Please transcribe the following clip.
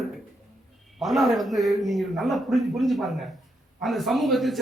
வரலாறை வந்து நீங்கள் நல்லா புரிஞ்சு பாருங்க. அந்த சமூகத்தில்.